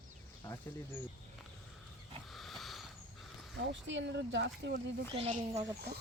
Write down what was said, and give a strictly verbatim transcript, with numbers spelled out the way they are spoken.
Actually ಇದು ಔಷಧಿ ಏನಾದ್ರು ಜಾಸ್ತಿ ಹೊಡೆದಿದ್ದಕ್ಕೆ ಏನಾದ್ರು ಹಿಂಗಾಗುತ್ತಾ?